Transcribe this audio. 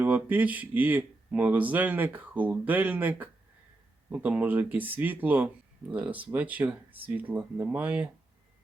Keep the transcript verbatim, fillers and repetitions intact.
Піч і морозильник, холодильник. Ну, там може якесь світло. Зараз вечір, світла немає.